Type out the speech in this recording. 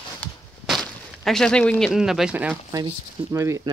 Actually, I think we can get in the basement now. Maybe. Maybe. No.